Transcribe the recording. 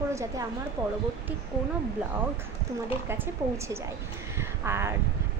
করো, যাতে আমার পরবর্তী কোনো ব্লগ তোমাদের কাছে পৌঁছে যায়। আর।